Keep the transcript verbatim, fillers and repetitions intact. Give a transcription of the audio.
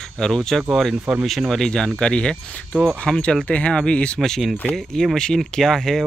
रोचक और इन्फॉर्मेशन वाली जानकारी है। तो हम चलते हैं अभी इस मशीन पे। ये मशीन क्या है?